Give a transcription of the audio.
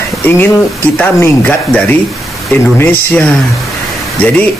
Ingin kita minggat dari Indonesia. Jadi.